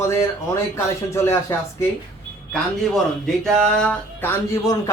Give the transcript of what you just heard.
আমাদের অনেক কালেকশন চলে আসে আজকেই। কাঞ্জিভরম, যেটা কাঞ্জিভরম।